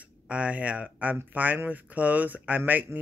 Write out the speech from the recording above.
I'm fine with clothes. I might need